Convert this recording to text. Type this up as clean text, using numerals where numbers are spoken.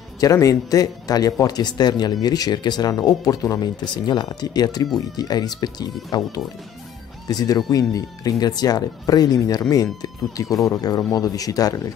Chiaramente tali apporti esterni alle mie ricerche saranno opportunamente segnalati e attribuiti ai rispettivi autori. Desidero quindi ringraziare preliminarmente tutti coloro che avrò modo di citare nel